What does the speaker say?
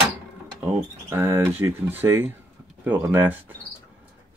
Oh, as you can see, built a nest.